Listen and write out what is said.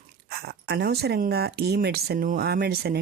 అనవసరంగా ఈ మెడిసిన్ ఆ మెడిసిన్.